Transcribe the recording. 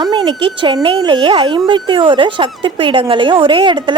நம்ம இன்னைக்கு சென்னையிலேயே 51 சக்தி பீடங்களையும் ஒரே இடத்துல